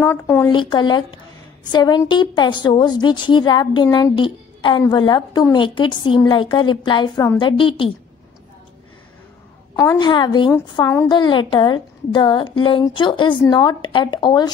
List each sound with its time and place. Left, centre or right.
0.0 s a woman's voice: centre
9.8 s a woman's voice: centre